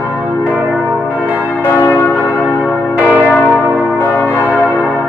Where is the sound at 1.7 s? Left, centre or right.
Left.